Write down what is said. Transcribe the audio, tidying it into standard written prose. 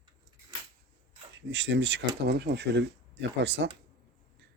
Şimdi işlemci çıkartamadım ama şöyle yaparsam.